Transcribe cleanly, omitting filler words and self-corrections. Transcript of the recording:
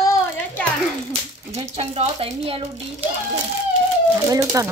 Chẳng đó tại mia luôn đi. Mấy lúc đó.